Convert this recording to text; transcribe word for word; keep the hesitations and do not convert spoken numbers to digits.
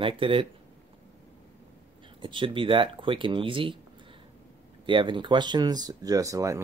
Connected it. It should be that quick and easy. If you have any questions, just let me